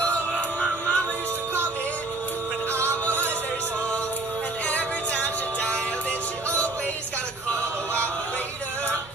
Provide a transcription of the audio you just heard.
My mama used to call me when I was very small, and every time she dialed it, she always got a call. Operator.